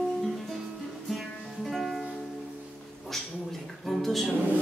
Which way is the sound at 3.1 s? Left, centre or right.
Centre.